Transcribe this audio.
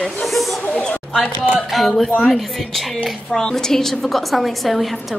I've got Okay, we're filming a fit check. From Letitia forgot something, so we have to